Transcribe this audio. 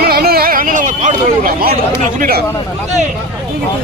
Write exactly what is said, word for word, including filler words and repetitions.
அண்ணன் அண்ணன் மாவட்டத்தை மாவட்டம் குடிடா.